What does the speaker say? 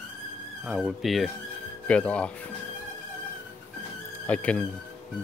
I would be better off. I can.